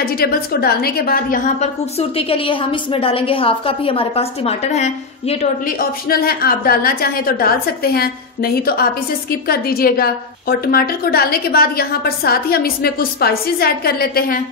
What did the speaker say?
Vegetables को डालने के बाद यहाँ पर खूबसूरती के लिए हम इसमें डालेंगे हाफ कप ही हमारे पास टमाटर हैं। ये टोटली ऑप्शनल है, आप डालना चाहें तो डाल सकते हैं, नहीं तो आप इसे स्किप कर दीजिएगा। और टमाटर को डालने के बाद यहाँ पर साथ ही हम इसमें कुछ स्पाइसेस ऐड कर लेते हैं।